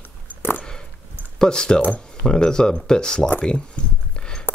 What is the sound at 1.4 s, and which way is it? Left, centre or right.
Speech, centre.